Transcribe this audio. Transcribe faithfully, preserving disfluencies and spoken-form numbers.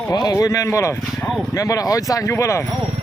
โอ้ยแม่นบ่ล่ะแม่นบ่ล่ะเอาสร้างอยู่บ่ล่ะ